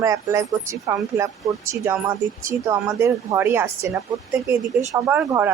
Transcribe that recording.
Apply করছি, form fill up করছি, জমা দিচ্ছি, তো আমাদের ঘরই আসছে না। প্রত্যেকে এদিকে সবার ঘর।